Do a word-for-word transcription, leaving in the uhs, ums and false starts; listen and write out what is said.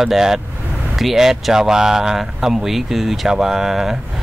That create Java M V គឺ Java.